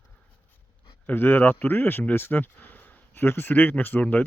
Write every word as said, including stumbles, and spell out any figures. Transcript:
Evde de rahat duruyor ya şimdi, eskiden sürekli sürüye gitmek zorundaydı.